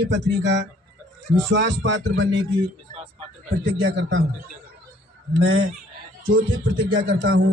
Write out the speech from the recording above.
पत्नी का विश्वास पात्र बनने की प्रतिज्ञा करता हूँ। मैं चौथी प्रतिज्ञा करता हूँ।